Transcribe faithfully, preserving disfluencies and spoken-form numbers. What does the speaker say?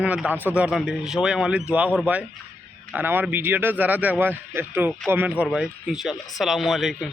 ডান্সও ধরতাম বেশি। সবাই আমার দোয়া করবাই, আর আমার ভিডিওটা যারা দেখবা একটু কমেন্ট করবাই ইনশাল্লাহ। আসসালামু আলাইকুম।